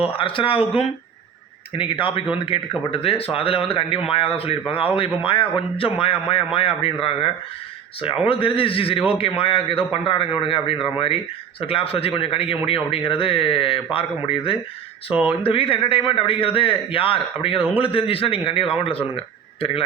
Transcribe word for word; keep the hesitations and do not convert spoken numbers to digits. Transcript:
அர்ச்சனாவுக்கும் இன்றைக்கி டாபிக் வந்து கேட்கப்பட்டது. ஸோ அதில் வந்து கண்டிப்பாக மாயா தான் சொல்லியிருப்பாங்க. அவங்க இப்போ மாயா கொஞ்சம் மாயா மாயா மாயா அப்படின்றாங்க. ஸோ அவங்களும் தெரிஞ்சிருச்சு, சரி ஓகே மாயாவுக்கு ஏதோ பண்ணுறானுங்க இவனுங்க அப்படின்ற மாதிரி. ஸோ கிளாப்ஸ் வச்சு கொஞ்சம் கணிக்க முடியும் அப்படிங்கிறது பார்க்க முடியுது. ஸோ இந்த வீட்டில் என்டர்டைன்மெண்ட் அப்படிங்கிறது யார் அப்படிங்கிறது உங்களுக்கு தெரிஞ்சிச்சுன்னா நீங்கள் கண்டிப்பாக கமெண்ட்டில் சொல்லுங்கள், சரிங்களா?